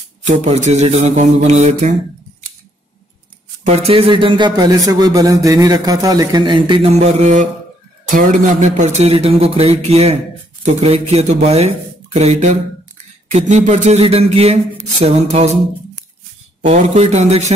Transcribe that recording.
तो purchase return account भी बना लेते हैं। परचेज रिटर्न का पहले से कोई बैलेंस दे नहीं रखा था, लेकिन entry number third में आपने परचेज रिटर्न को क्रेडिट किया है, तो क्रेडिट किया तो बाय क्रेडिटर। कितनी परचेज रिटर्न की है? 7,000। और कोई ट्रांजेक्शन